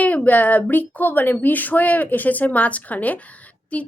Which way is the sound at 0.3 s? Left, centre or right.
Left.